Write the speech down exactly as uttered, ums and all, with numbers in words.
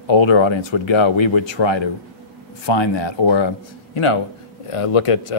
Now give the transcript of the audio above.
older audience would go, we would try to find that. Or, uh, you know, uh, look at.